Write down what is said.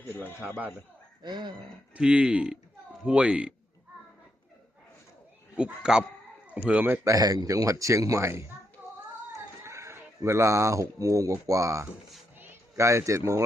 เห็นหลังคาบ้านนะ เออ ที่ห้วย กุ๊บกับอำเภอแม่แตงจังหวัดเชียงใหม่ เวลา6 โมงกว่าๆใกล้7 โมง.